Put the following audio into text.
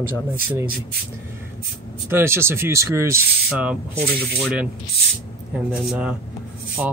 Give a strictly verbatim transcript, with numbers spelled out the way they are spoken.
Comes out nice and easy. Then it's just a few screws um, holding the board in, and then uh, off.